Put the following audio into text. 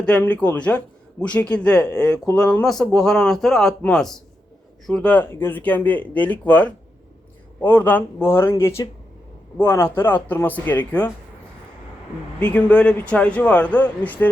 Demlik olacak. Bu şekilde kullanılmazsa buhar anahtarı atmaz. Şurada gözüken bir delik var. Oradan buharın geçip bu anahtarı attırması gerekiyor. Bir gün böyle bir çaycı vardı. Müşteri